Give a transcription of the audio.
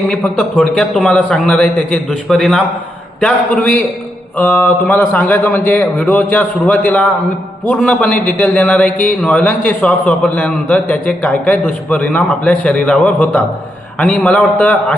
मी फक्त थोडक्यात तुम्हाला सांगणार आहे त्याचे दुष्परिणाम. त्याचपूर्वी तुम्हाला सांगायचं म्हणजे व्हिडिओच्या सुरुवातीला मी पूर्णपणे डिटेल देणार आहे की नॉयलॉनचे सॉक्स वापरल्यानंतर त्याचे काय काय दुष्परिणाम आपल्या शरीरावर होतात. आणि मला वाटतं.